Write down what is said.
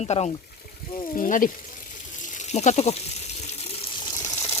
ಅಂತಾರ ಅವಂಗ. ನಡಿ, ಮುಖ ತಗೋ.